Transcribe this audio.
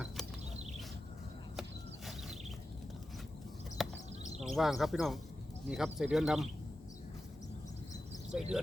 ว่างๆครับพี่น้องนี่ครับใส่เดือนดำ ใส่เดือน